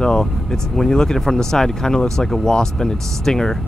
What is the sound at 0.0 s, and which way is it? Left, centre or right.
Speech, centre.